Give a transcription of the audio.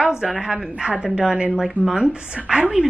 Brows done. I haven't had them done in like months. I don't even